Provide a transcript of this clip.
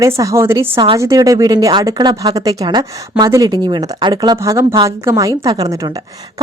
സഹോദരി സാജിദയുടെ വീടിന്റെ അടുക്കള ഭാഗത്തേക്കാണ് മതിലിടിഞ്ഞു വീണത്. അടുക്കള ഭാഗം ഭാഗികമായും തകർന്നിട്ടുണ്ട്.